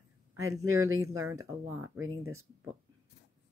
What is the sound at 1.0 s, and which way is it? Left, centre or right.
Speech, centre.